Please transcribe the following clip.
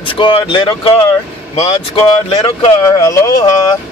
Squad, little car. Mod Squad, little car. Aloha.